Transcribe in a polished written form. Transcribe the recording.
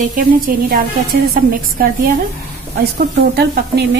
देखिए हमने चीनी डाल के अच्छे से सब मिक्स कर दिया है और इसको टोटल पकने में।